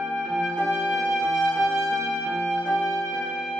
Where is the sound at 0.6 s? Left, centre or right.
Centre.